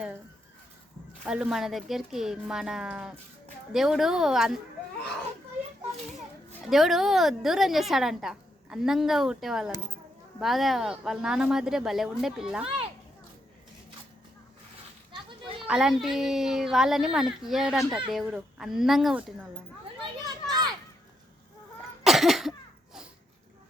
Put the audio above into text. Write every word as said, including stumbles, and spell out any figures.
వాళ్ళు మన దగ్గరికి మన దేవుడు అన్ దేవుడు దూరం చేశాడంట అందంగా పుట్టే వాళ్ళను. బాగా వాళ్ళ నాన్న మాదిరే భలే ఉండే పిల్ల. అలాంటి వాళ్ళని మనకి ఇయ్యడంట దేవుడు, అందంగా పుట్టిన వాళ్ళని.